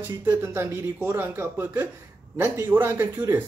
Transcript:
Cerita tentang diri korang ke apa ke, nanti orang akan curious.